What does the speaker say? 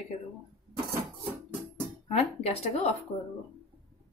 রেখে দেবো আর গ্যাসটাকেও অফ করে দেবো।